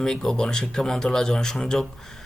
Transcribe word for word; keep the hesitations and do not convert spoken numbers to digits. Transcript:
ও গণশিক্ষা মন্ত্রণালয় জনসংযোগ।